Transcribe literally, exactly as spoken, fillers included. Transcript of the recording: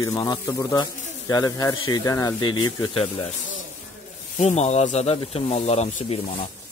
Bir manatdır burada. Gəlib hər şeydən əldə eləyib götürə bilərsiniz. Bu mağazada bütün mallar hamısı bir manatdır.